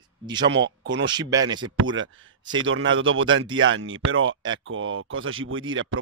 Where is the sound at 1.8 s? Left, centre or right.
Right.